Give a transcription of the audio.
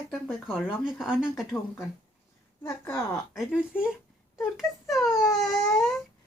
ต้องไปขอร้องให้เขาเอานั่งกระทงก่อน แล้วก็ไอ้ดูสิตูดก็สวย